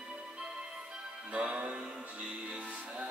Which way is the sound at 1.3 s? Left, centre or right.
Right.